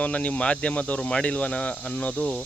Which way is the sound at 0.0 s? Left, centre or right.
Left.